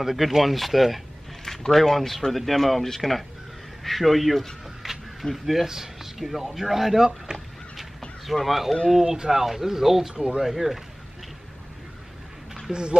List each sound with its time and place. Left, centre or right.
0.0 s speech: centre
4.8 s a sound: centre
5.3 s speech: centre
7.3 s speech: right
8.5 s speech: centre
8.9 s speech: centre
12.7 s speech: centre